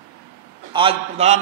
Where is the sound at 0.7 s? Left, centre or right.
Centre.